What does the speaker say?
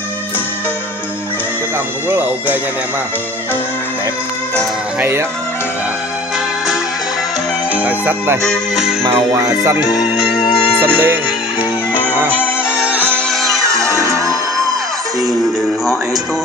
Chất âm cũng rất là ok nha anh em ha. Đẹp, hay á. Tay sách đây, màu xanh, xanh đen. Xin đừng hỏi tôi.